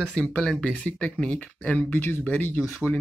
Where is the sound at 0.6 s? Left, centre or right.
Left.